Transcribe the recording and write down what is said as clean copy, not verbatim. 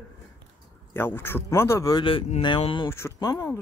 Ya uçurtma da böyle neonlu uçurtma mı olur?